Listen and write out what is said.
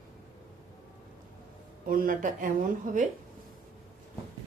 ওড়নাটা এমন হবে।